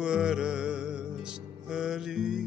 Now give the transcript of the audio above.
Eres el.